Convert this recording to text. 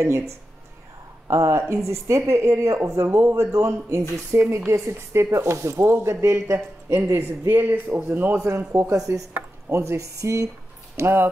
Donets. In the steppe area of the Lower Don, in the semi-desert steppe of the Volga Delta, and the valleys of the northern Caucasus, on the sea.